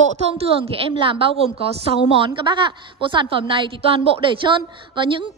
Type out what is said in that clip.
Bộ thông thường thì em làm bao gồm có 6 món các bác ạ. Bộ sản phẩm này thì toàn bộ để trơn và những